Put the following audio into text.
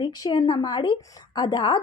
ಪರೀಕ್ಷೆಯನ್ನು ಮಾಡಿ ಅದಾದ.